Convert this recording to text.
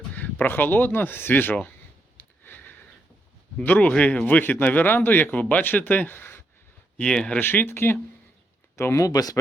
Прохолодно, свіжо. Другий вихід на віранду, як ви бачите, є решітки, тому безпечно.